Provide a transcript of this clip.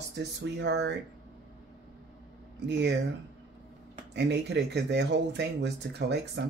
This sweetheart. Yeah. And they could have, because that whole thing was to collect something.